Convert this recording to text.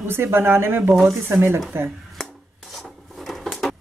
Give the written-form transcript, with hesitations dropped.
उसे बनाने में बहुत ही समय लगता है।